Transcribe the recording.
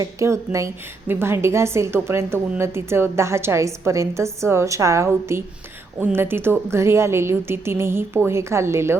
शक्य होत नाही. मी भांडी घासेल तोपर्यंत उन्नतीचं 10:40पर्यंतच शाळा होती. उन्नती तो घरी आलेली होती, तिनेही पोहे खाल्लेलं.